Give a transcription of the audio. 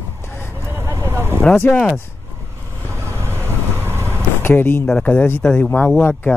Gracias. Qué linda las callecitas de Humahuaca.